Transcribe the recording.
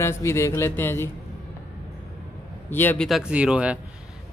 भी देख लेते हैं जी, ये अभी तक ज़ीरो है।